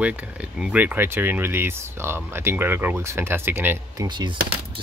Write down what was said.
Great Criterion release. I think Greta Gerwig's fantastic in it. I think she's just